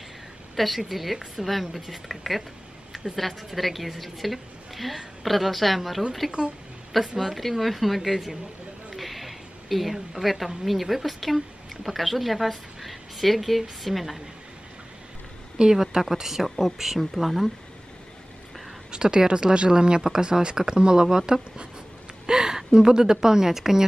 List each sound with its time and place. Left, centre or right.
0.6 s speech: centre
2.9 s a sound: centre
3.4 s speech: centre
8.9 s a sound: centre
10.5 s speech: centre
15.5 s a woman's voice: right
15.8 s speech: centre
18.9 s speech: centre
22.2 s a woman's voice: centre